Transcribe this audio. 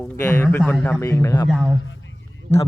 แกเป็นคนทำเองนะครับ ยาว